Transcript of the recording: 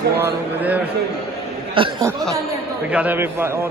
One over there. We got everybody, all.